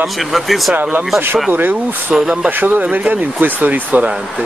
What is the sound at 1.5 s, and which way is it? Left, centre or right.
Speech, right.